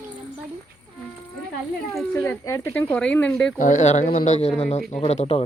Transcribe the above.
ഒരു കല്ലെടുത്ത് വെച്ചത് എടുത്തിട്ടും കുറയുന്നുണ്ട്. ഇറങ്ങുന്നുണ്ടോ കയറുന്നുണ്ടോ നോക്കട്ടെ, തൊട്ടോ.